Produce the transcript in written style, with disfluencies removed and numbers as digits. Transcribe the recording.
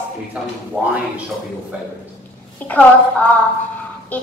Can you tell me why is Shopee your favorite? Because it